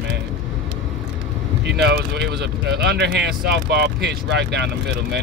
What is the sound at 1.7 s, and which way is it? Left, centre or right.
Speech, right.